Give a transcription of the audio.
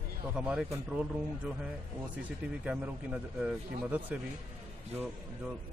तो हमारे control room जो हैं वो सीसीटीवी कैमरों की मदद से भी जो।